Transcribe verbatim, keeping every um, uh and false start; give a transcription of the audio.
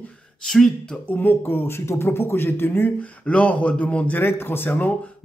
Suite aux mots que, suite aux propos que j'ai tenus lors de mon direct concernant